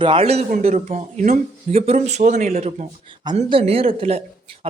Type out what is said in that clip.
அழுது கொண்டிருப்போம், இன்னும் மிக பெரும் சோதனையில் இருப்போம். அந்த நேரத்தில்.